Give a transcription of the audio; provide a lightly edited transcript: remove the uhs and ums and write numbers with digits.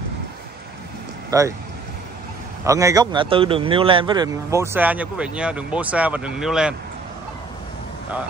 Đây, ở ngay góc ngã tư đường Newland với đường Bolsa nha quý vị nha, đường Bolsa và đường Newland. Đó.